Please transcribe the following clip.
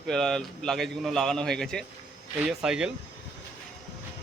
লাগেজগুলো লাগানো হয়ে গেছে। এই যে সাইকেল।